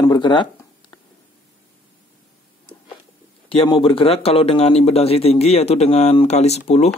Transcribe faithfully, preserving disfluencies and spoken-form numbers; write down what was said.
Bergerak. Dia mau bergerak kalau dengan impedansi tinggi, yaitu dengan kali sepuluh.